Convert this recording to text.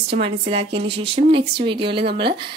മനസ്സിലാക്കിയതിന് ശേഷം നെക്സ്റ്റ് വീഡിയോയിൽ നമ്മൾ